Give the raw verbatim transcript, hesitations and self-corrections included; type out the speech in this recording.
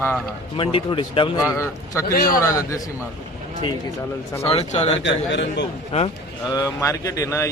हा हा. मंडी थोडीशी डाऊन झाली. चक्री येऊ राहिला देसी माल. ठीक आहे, चालेल, चला. साडेचार. करण भाऊ. हा. मार्केट आहे ना.